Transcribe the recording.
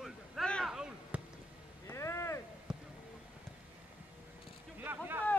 Larga. Bien. Girá, girá.